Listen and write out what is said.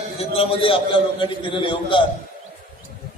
क्षेत्रामध्ये आपल्या लोकांनी केलेले योगदान.